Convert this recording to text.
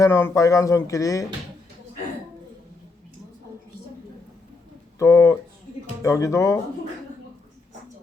는 빨간 선끼리, 또 여기도.